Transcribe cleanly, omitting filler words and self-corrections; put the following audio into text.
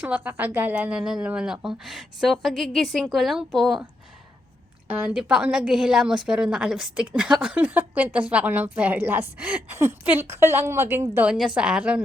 Makakagala na na naman ako. So, kagigising ko lang po. Hindi pa ako naghihilamos pero naka-lipstick na ako. Nakwintas pa ako ng perlas. Feel ko lang maging donya sa araw.